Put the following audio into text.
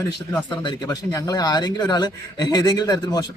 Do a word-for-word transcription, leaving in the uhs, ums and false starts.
ഇഷ്ടത്തിന് വസ്ത്രം ധരിക്കുക. പക്ഷെ ഞങ്ങളെ ആരെങ്കിലും ഒരാൾ ഏതെങ്കിലും തരത്തിൽ മോശം.